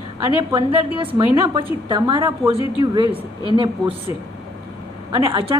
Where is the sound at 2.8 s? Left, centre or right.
Centre.